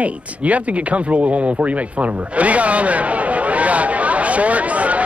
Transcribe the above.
You have to get comfortable with one before you make fun of her. What do you got on there? You got shorts.